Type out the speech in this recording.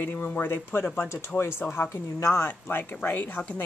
Room where they put a bunch of toys, so how can you not like it, right? How can they?